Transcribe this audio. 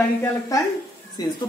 आगे क्या लगता है? सिंस। तो।